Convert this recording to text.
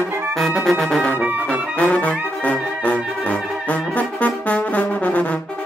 (no speech)